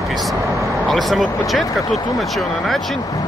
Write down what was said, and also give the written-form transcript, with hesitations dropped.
Pisao. Ali sam od početka to tumačio na način.